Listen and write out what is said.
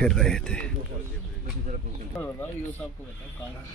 फिर रहे थे।